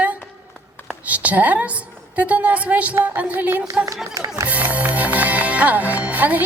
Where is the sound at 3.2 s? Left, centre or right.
Right.